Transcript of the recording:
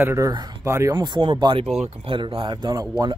I'm a former bodybuilder competitor. I've done a one.